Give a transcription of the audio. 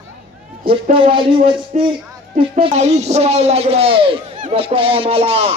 जिथं वाडी वस्ती तिथं आयुष्य व्हायला लागलंय. नको आहे मला.